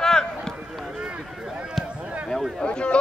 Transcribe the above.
Jeg orker ikke.